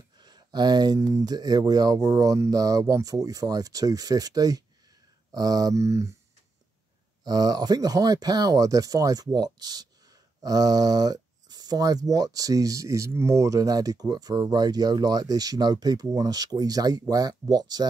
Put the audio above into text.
And here we are, we're on 145, 250. I think the high power, they're 5 watts. 5 watts is more than adequate for a radio like this. You know, people want to squeeze 8 watts